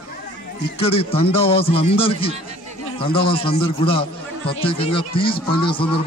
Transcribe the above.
ఇక్కడి తండావాసులందరికీ కూడా ప్రత్యేకంగా తీజ్ పండుగ సందర్భంగా.